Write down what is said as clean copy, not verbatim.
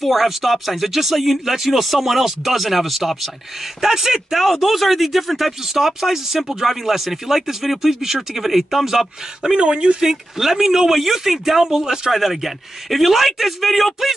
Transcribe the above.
Four have stop signs. It just lets you know someone else doesn't have a stop sign. That's it. Now, those are the different types of stop signs. A simple driving lesson. If you like this video, please be sure to give it a thumbs up. Let me know what you think. Let me know what you think down below. Let's try that again. If you like this video, please